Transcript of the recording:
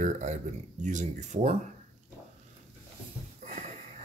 I've been using before.